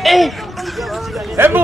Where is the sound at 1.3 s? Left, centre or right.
Right.